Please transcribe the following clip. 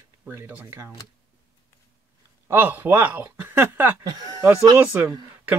Really doesn't count. Oh, wow. That's awesome.